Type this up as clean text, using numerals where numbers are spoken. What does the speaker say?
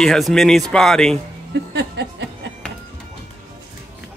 He has Minnie's body.